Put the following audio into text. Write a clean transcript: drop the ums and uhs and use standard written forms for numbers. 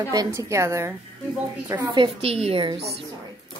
Have been together for 50 years.